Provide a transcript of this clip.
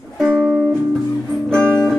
(no speech)